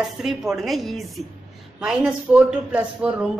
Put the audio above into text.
+3 போடுங்க, easy. -4 to +4 ரொம்ப.